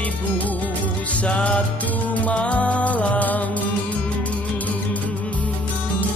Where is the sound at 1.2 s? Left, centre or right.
Left.